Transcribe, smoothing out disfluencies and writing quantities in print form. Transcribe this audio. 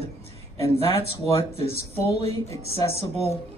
And that's what this fully accessible